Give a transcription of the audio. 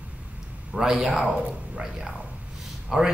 Rayao. Rayao.